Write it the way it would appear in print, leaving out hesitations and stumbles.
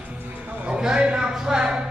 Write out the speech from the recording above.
Okay, now track.